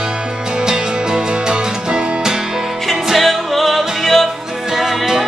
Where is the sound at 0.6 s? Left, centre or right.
Centre.